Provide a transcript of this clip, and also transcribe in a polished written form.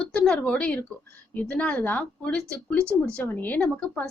புத்துணர்வோடு இருக்கும். இதனாலதான் குளிச்சு முடிச்சவனே நமக்கு.